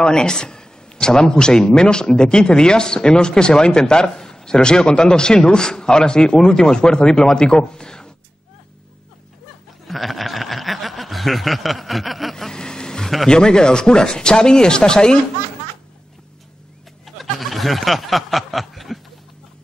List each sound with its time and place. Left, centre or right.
0.0 s a man's voice: left
9.8 s snicker: centre
12.4 s vehicle: centre
13.3 s a man's voice: centre
17.0 s snicker: centre